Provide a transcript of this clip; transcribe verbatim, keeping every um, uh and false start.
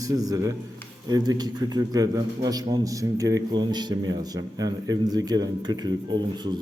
Sizlere evdeki kötülüklerden ulaşmanız için gerekli olan işlemi yazacağım. Yani evinize gelen kötülük, olumsuzluk,